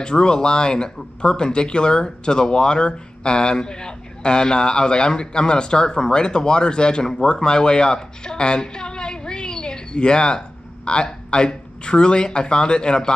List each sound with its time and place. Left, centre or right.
0.0 s a woman's voice: left